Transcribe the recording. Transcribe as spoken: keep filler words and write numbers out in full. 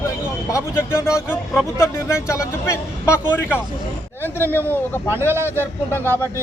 బాబు జగజీవన్ రావుకు ప్రభుత్వం నిర్ణయించాలని చెప్పి మా కోరిక. జయంతిని మేము ఒక పండుగలాగా జరుపుకుంటాం కాబట్టి.